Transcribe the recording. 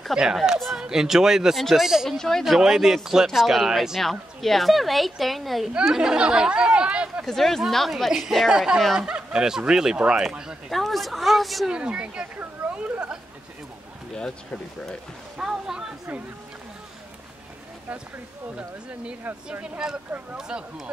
Couple minutes. Enjoy the eclipse, guys. Right now. Yeah. It's at 8:30 and it was like, because there is not much there right now. And it's really bright. That was awesome. Yeah, it's pretty bright. That was awesome. That's pretty cool though. Isn't it neat how it's You can have a corona. So cool.